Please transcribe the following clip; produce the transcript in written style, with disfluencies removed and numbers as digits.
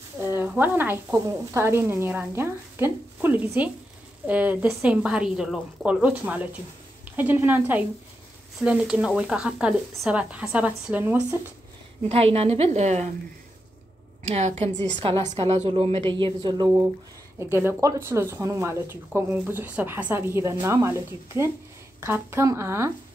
ዋላ ንዓይ ከምኡ ተኣብየኒ ነይራ እንድያ፣ ግን ኩሉ ግዜ the same ባህሪ እዩ ዘለዎም ቆልዑት ማለት እዩ። ሕጂ ንሕና እንታይ እዩ ስለ ንጭነቕ ወይ ከዓ ካብ ካልእ ሰባት ሓሳባት ስለ ንወስድ እንታይ ኢና ንብል? ከምዚ ስካላ ስካላ ዘለዎ፣ መደየቢ ዘለዎ ገለ ቆልዑት ስለ ዝኾኑ ማለት እዩ። ከምኡ ብዙሕ ሰብ ሓሳብ ይሂበና ማለት እዩ። ግን ካብ ከምኣ።